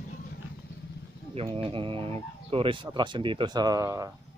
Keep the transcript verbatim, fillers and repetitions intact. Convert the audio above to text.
Yung tourist attraction dito sa.